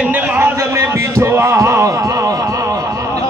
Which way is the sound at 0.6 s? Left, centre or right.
Right.